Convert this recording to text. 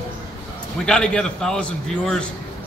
We got to get 1,000 viewers.